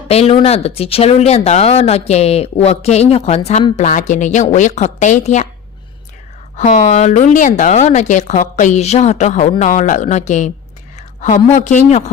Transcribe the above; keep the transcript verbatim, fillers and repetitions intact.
Bên luôn nó chỉ chơi luôn liền đó nó chỉ ua cái nhỏ khoản xăm plá chỉ này dân uy khó tê thiệt họ luôn liền đó nó chỉ khó kỳ do cho hậu nó lợ nó chỉ họ mua cái nhỏ.